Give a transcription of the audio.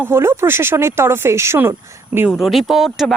হলো প্রশাসনের তরফে, শুনুন। Bureau report.